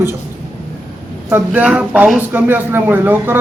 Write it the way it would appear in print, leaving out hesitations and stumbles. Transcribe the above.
शकतो. सध्या पाऊस कमी असल्यामुळे लवकरात.